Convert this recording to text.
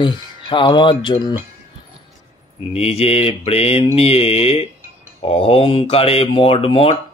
আমার জন্য। নিজের ব্রেন নিয়ে অহংকারে মটমট।